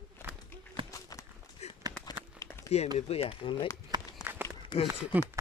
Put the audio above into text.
Tiya mi bu ya, ngai.